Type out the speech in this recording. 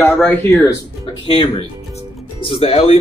Got right here is a Camry. This is the LE.